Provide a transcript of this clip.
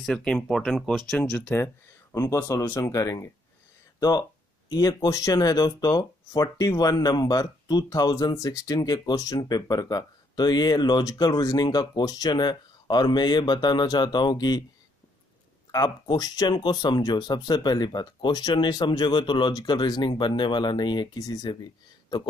Year के important question जो थे उनको सॉल्यूशन करेंगे। तो ये क्वेश्चन है दोस्तों 41 नंबर 2016 के क्वेश्चन पेपर का। तो ये लॉजिकल रीजनिंग का क्वेश्चन है और मैं ये बताना चाहता हूँ कि आप क्वेश्चन को समझो। सबसे पहली बात, क्वेश्चन नहीं समझोगे तो लॉजिकल रीजनिंग बनने वाला नहीं है किसी से भी। तो।